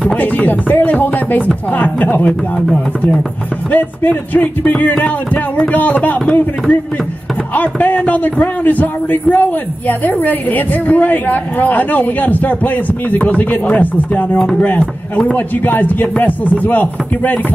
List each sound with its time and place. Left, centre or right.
0.2 s a man's voice: left
3.7 s a man's voice: left
7.5 s a man's voice: left